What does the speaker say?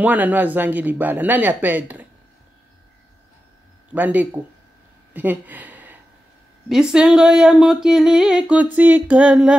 Mwana no azangi libala, nani aperdre? Bandeko, bisengo ya mokili ekotikala.